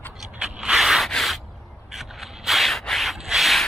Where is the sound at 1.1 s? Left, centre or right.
Centre.